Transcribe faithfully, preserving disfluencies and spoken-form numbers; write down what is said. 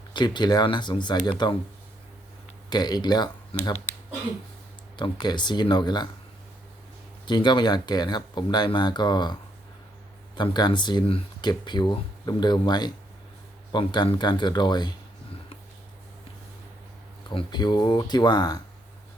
คลิปที่แล้วนะ สงสัยจะต้อง แกะอีกแล้วนะครับ ต้องแกะซีลออกอีกแล้ว จริงก็ไม่อยากแกะนะครับ ผมได้มาก็ ทำการซีลเก็บผิวเดิมๆไว้ ป้องกันการเกิดรอย ของผิวที่ว่า